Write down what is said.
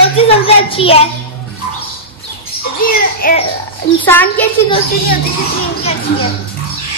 दोस्ती सबसे अच्छी है। इंसान की अच्छी दोस्ती नहीं होती जितनी इनकी अच्छी है।